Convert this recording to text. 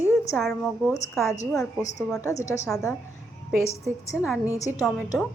চার মগজ, কাজু আর পোস্ত বাটা, যেটা সাদা পেস্ট দেখছেন, আর নিয়েছি টমেটো।